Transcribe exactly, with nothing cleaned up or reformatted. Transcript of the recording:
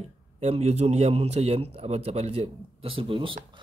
Am, यो जुन am हुन्छ एन, अब तपाईँले जे जसरी बुझ्नुहोस्।